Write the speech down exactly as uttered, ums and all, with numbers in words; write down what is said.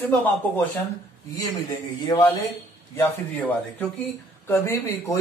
Maximum आपको question ये मिलेंगे, ये वाले या फिर ये वाले, क्योंकि कभी भी कोई।